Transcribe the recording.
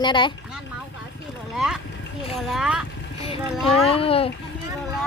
แนวใด งานเมาก็เอาสี่โลแล้วสี่โลแล้วสี่โลแล้ว เออ สี่โลแล้